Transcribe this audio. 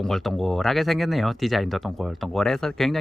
동글동글하게 생겼네요. 디자인도 동글동글해서 굉장히.